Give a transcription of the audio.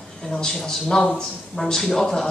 En als je als land, maar misschien ook wel